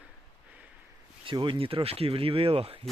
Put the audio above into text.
Сьогодні трошки влівило.